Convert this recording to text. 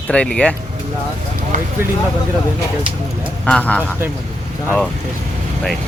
ಹತ್ರ ಇಲ್ಲಿಗೆ? ಇಲ್ಲ, ವೈಟ್ ಫೀಲ್ಡಿಂದ ಬಂದಿರೋದೇನೋ ಕೆಲಸದ ಮೇಲೆ. ಹಾಂ ಹಾಂ ಫಸ್ಟ್ ಟೈಮ್ ಬಂದಿದ್ದು. ಓ, ರೈಟ್.